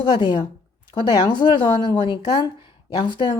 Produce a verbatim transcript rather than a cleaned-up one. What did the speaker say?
돼요. 거기다 양수를 더하는 거니까 양수 되는.